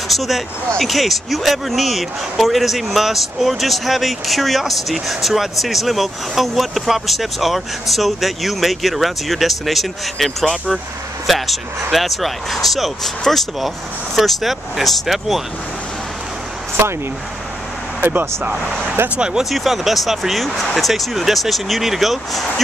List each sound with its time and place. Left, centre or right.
0.1 s speech: centre
16.8 s speech: right
19.0 s speech: centre
19.5 s speech: centre